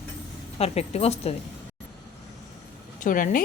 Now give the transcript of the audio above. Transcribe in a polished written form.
పర్ఫెక్ట్గా వస్తుంది. చూడండి.